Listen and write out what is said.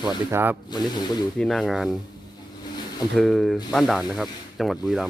สวัสดีครับ วันนี้ผมก็อยู่ที่หน้างาน อำเภอบ้านด่านนะครับ จังหวัดบุรีรัมย์